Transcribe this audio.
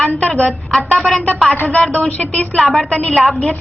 अंतर्गत आतापर्यंत 5230 लाभार्थ्यांनी लाभ घेतला.